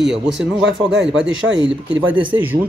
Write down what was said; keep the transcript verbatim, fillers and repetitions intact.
Você não vai afogar ele, vai deixar ele, porque ele vai descer junto.